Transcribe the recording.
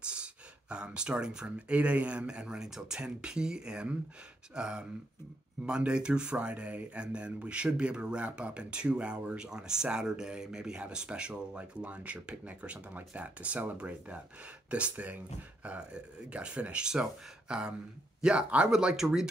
Starting from 8 a.m. and running till 10 p.m. Monday through Friday, and then we should be able to wrap up in 2 hours on a Saturday, maybe have a special like lunch or picnic or something like that to celebrate that this thing got finished. So yeah, I would like to read